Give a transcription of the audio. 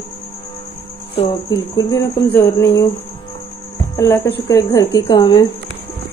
तो बिल्कुल भी मैं कमज़ोर नहीं हूँ, अल्लाह का शुक्र है, घर के काम है।